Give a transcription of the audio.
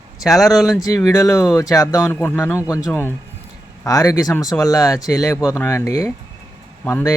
చాలా రోజుల నుంచి వీడియోలు చేద్దాం అనుకుంటున్నాను, కొంచెం ఆరోగ్య సమస్య వల్ల చేయలేకపోతున్నానండి. మందే.